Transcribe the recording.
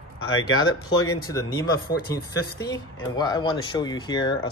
I got it plugged into the NEMA 1450, and what I want to show you here